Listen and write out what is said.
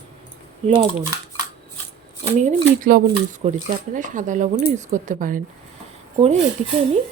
লবণ। আমি এখানে বিট লবণ ইউজ করেছি, আপনারা সাদা লবণও ইউজ করতে পারেন। করে এটিকে আমি